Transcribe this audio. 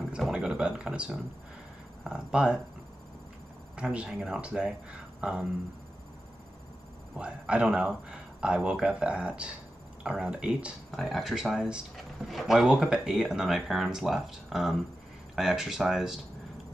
Because I want to go to bed kind of soon. But I'm just hanging out today. What? I don't know. I woke up at around 8. I exercised. Well, I woke up at 8 and then my parents left. I exercised.